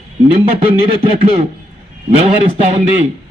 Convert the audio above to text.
నిమ్మకు నీరెత్తినట్లు వ్యవహరిస్తా ఉంది.